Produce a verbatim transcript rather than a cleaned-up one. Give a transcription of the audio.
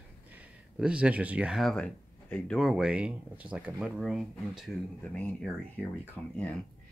But this is interesting. You have a, a doorway, which is like a mudroom, into the main area here where you come in.